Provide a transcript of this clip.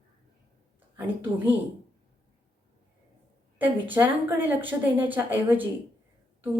आणि तुम्ही त्या विचारांकडे लक्ष देण्याच्या ऐवजी.